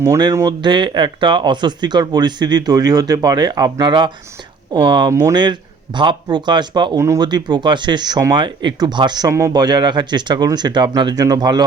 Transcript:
মনের মধ্যে একটা অস্বস্তিকর পরিস্থিতি তৈরি হতে পারে। আপনারা মনের ভাব প্রকাশ বা অনুভূতি প্রকাশের সময় একটু ভারসাম্য বজায় রাখার চেষ্টা করুন, সেটা আপনাদের জন্য ভালো।